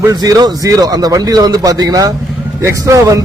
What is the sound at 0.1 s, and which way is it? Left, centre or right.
A man's voice, right.